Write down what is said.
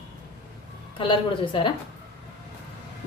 Colour కూడా చూసారా?